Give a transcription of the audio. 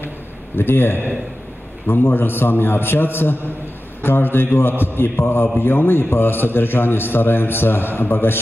где мы можем с вами общаться. Каждый год и по объему, и по содержанию стараемся обогащать.